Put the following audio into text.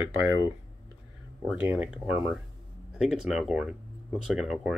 Like bio-organic armor. I think it's an Algoryn. Looks like an Algoryn.